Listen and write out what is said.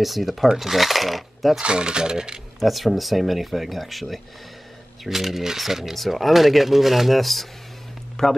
See the part to this, so that's going together. That's from the same minifig, actually. 388.17. So I'm going to get moving on this. Probably.